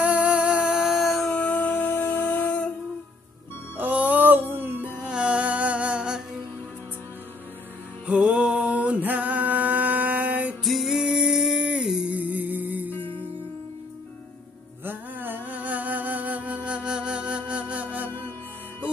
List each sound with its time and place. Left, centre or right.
0.0 s a sound: right; by 1.3 s centre
1.3 s music: left
3.7 s music: right
4.8 s music: centre
8.1 s a sound: centre
10.6 s music: centre
11.6 s humming: centre
12.1 s music: right
14.9 s music: right